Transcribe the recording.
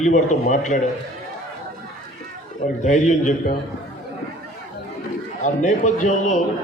వారితో మాట్లాడాం, వారికి ధైర్యం చెప్పాం. ఆ నేపథ్యంలో.